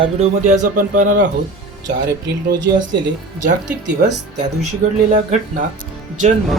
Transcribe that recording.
या व्हिडिओमध्ये आज आपण पाहणार आहोत 4 एप्रिल रोजी असलेले जागतिक दिवस, त्या दिवशी घडलेल्या घटना, जन्म.